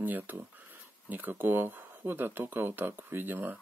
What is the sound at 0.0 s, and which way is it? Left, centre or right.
Speech, right.